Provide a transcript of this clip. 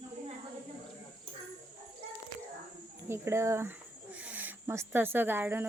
इकडं मस्त असं गार्डन.